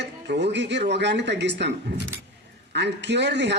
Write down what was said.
రోగికి రోగాన్ని తగ్గిస్తాను. And care the.